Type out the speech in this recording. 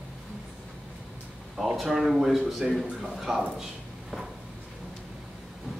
Alternative ways for saving for college.